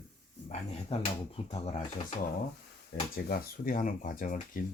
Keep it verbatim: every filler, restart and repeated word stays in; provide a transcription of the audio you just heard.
많이 해달라고 부탁을 하셔서 제가 수리하는 과정을 길.